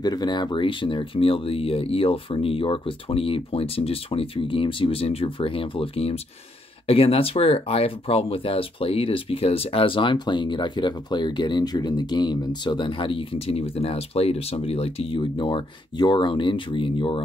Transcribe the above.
Bit of an aberration there. Camille the Eel for New York with 28 points in just 23 games. He was injured for a handful of games. Again, that's where I have a problem with as played, is because as I'm playing it, I could have a player get injured in the game. And so then how do you continue with an as played if somebody, like, do you ignore your own injury and your